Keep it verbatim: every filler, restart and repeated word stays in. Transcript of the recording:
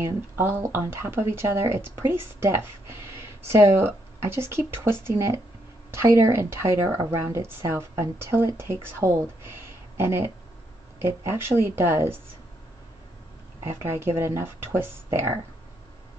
All on top of each other. It's pretty stiff. So I just keep twisting it tighter and tighter around itself until it takes hold, and it it actually does after I give it enough twists there.